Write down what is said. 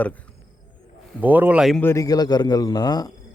இருக்குது. போர்வெல் 50 அடிக்கெல்லாம் கருங்கல்னா.